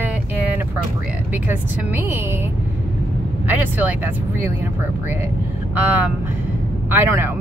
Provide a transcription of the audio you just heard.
Inappropriate? Because to me, I just feel like that's really inappropriate. I don't know.